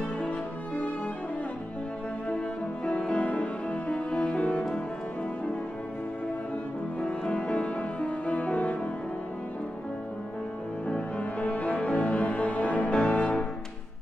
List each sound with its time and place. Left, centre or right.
2.3 s music: left
7.0 s music: left
10.9 s cello: left